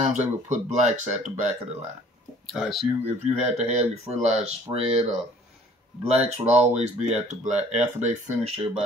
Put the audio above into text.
They would put blacks at the back of the line. If you had to have your fertilizer spread, blacks would always be at the black after they finished everybody.